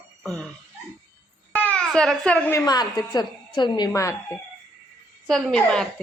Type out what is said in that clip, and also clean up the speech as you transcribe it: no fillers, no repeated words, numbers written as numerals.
हा. सरक सरक, मी मारते. चल चल, मी मारते. चल, मी मारते.